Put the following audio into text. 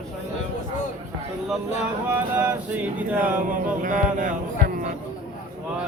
সাল্লাল্লাহু আলা সাইয়্যিদিনা ওয়া মাওলানা মুহাম্মদ।